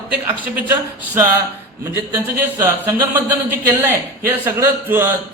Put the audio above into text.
प्रत्येक आक्षेपेचं म्हणजे त्यांचं जे संगनमत जे केलेलं आहे हे सगळं.